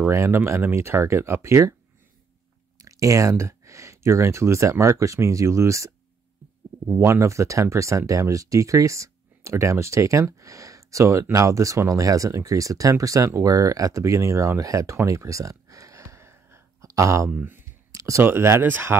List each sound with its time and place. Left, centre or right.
0.1 s speech: right
2.8 s speech: right
14.6 s a sound: right
17.3 s speech: centre
17.9 s a sound: right
18.2 s speech: right